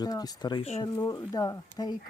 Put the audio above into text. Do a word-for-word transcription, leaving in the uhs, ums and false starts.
Вже такий старий, що. Е, лу- да, та й.